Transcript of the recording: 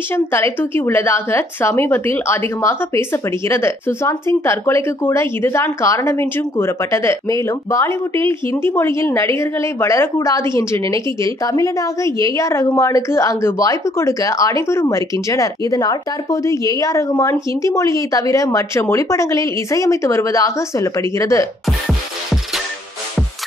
தலை தூக்கி உள்ளதாக சமீபத்தில் அதிகமாக பேசப்படுகிறது. சுசாந்த் சிங் தற்கொலைக்கு கூட இதுதான் காரணம் என்றும் கூறப்பட்டது. மேலும் பாலிவுட்டில் ஹிந்தி மொழியில் நடிகர்களை வளரக்கூடாது என்று நினைக்கையில் தமிழனாக AR ரகுமானுக்கு அங்கு வாய்ப்பு கொடுக்க அனைவரும் மறுக்கின்றனர். இதனால் தற்போது AR Rahman Hindi மொழியை தவிர மற்ற மொழிப்படங்களில் இசையமைத்து வருவதாக சொல்லப்படுகிறது.